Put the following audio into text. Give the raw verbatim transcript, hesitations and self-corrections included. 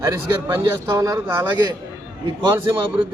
హరీష్ గారు పనిచేస్తూ ఉన్నారు. అలాగే ఈ కోనసీమ అభివృద్ధి.